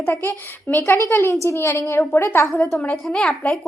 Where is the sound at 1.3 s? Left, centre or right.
Left.